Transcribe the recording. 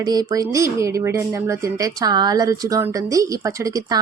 Ready అయిపోయింది. వేడి వేడి అన్నంలో తింటే చాలా రుచిగా ఉంటుంది. ఈ పచ్చడికి.